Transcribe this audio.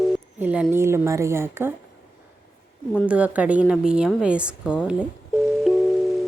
ఇలా నీళ్ళు మరిగాక ముందుగా కడిగిన బియ్యం వేసుకోవాలి.